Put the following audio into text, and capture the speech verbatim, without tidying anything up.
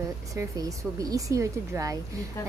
surface will be easier to dry.